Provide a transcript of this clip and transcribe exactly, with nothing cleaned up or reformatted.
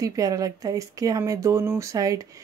ही प्यारा लगता है। इसके हमें दोनों साइड।